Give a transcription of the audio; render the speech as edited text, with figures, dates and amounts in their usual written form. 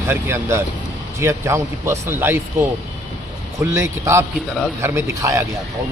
घर के अंदर, जी जहाँ उनकी पर्सनल लाइफ को खुले किताब की तरह घर में दिखाया गया था। और।